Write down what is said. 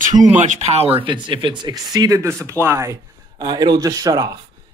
too much power, if it's exceeded the supply, it'll just shut off.